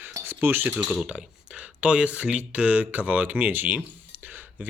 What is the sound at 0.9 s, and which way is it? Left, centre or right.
Speech, centre.